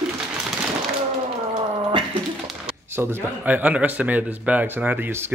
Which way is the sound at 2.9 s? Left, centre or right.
Right.